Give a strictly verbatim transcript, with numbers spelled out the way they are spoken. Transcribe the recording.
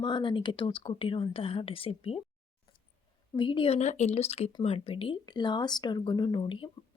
ನನಗೆ ತೋರಿಸ್ಕೊಟ್ಟಿರುವಂತಹ ರೆಸಿಪಿ. ವಿಡಿಯೋನ ಎಲ್ಲೂ ಸ್ಕಿಪ್ ಮಾಡಬೇಡಿ, ಲಾಸ್ಟ್ವರೆಗೂ ನೋಡಿ.